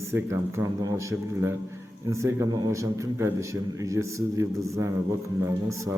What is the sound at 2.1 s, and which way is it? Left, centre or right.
A man's voice, centre.